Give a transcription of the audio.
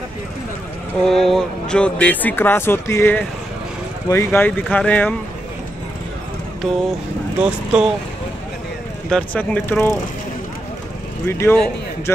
और जो देसी क्रॉस होती है वही गाय दिखा रहे हैं हम। तो दोस्तों, दर्शक मित्रों, वीडियो।